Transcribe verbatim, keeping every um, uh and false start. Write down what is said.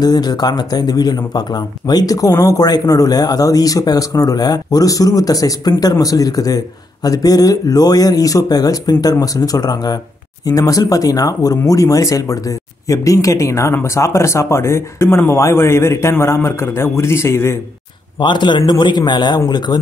வந்ததுன்ற காரணத்தை இந்த வீடியோ நம்ம பார்க்கலாம். வயிற்றுக்கும் உணவு குழாய்க்கும் நடுவில், அதாவது ஈசோபேகஸ்க்கும் நடுவில் ஒரு சுருங்கு தசை ஸ்பிங்டர் மசில் இருக்குது. அது பேர் lower oesophageal sphincter மசில்னு சொல்கிறாங்க. இந்த மசில் பார்த்தீங்கன்னா ஒரு மூடி மாதிரி செயல்படுது. எப்படின்னு கேட்டிங்கன்னா, நம்ம சாப்பிட்ற சாப்பாடு திரும்ப நம்ம வாய் வழியவே ரிட்டர்ன் வராமல் இருக்கிறத உறுதி செய்யுது. வாரத்தில் ரெண்டு முறைக்கு மேலே உங்களுக்கு வந்து